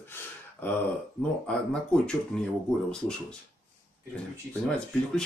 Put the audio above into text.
Ну, а на кой черт мне его горе выслушивать? Переключиться. Понимаете, переключиться.